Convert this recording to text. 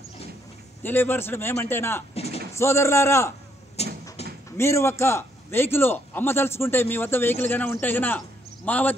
తెలియపరచడం ఏమంటేనా సోదరులారా, మీరు ఒక వెహికల్ అమ్మదలుచుకుంటే మీ వద్ద వెహికల్ గానే ఉంటే గన మా వద్ద.